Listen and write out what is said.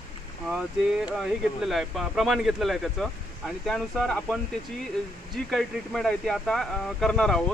जे हे घेतलेलं आहे, प्रमाण घेतलेलं आहे त्याचं आणि त्यानुसार आपण त्याची जी काही ट्रीटमेंट आहे ती आता करणार आहोत.